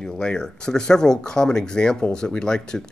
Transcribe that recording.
Layer. So there's several common examples that we'd like to